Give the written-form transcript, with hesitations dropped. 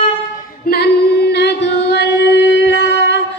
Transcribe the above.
ನನ್ನದು ಅಲ್ಲ.